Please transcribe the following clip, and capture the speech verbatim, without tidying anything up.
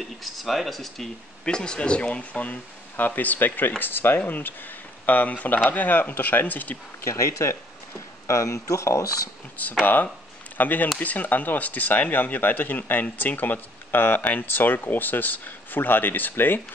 X zwei, das ist die Business-Version von H P Spectre X zwei und, ähm, von der Hardware her unterscheiden sich die Geräte, ähm, durchaus. Und zwar haben wir hier ein bisschen anderes Design. Wir haben hier weiterhin ein zehn Komma eins Zoll großes Full H D Display.